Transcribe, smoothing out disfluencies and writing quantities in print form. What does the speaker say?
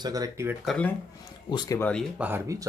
अगर एक्टिवेट कर लें उसके बाद ये बाहर भी।